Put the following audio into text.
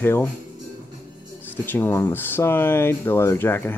Stitching along the side. The leather jacket.